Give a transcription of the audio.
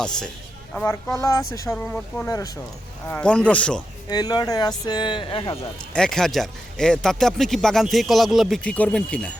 আছে? আমার কলা আছে সর্বমোট 1500। 1500। এই লটে আছে 1000। 1000। তাতে আপনি কি বাগান থেকে কলাগুলো বিক্রি করবেন কিনা?